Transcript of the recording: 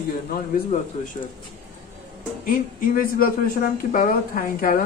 Non-invasive blood pressure. این invasive blood pressure هم که برای تعیین کردن.